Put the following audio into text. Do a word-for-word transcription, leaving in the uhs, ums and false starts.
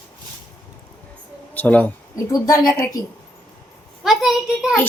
ಚಲೋ. ಇಟ್ಟು ಉದ್ದ ಬೇಕ್ರಕಿ. ಮತ್ತೆ ಇಟ್ಟಿಟ್ಟು.